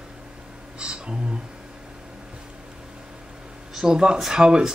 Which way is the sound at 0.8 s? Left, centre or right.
Right.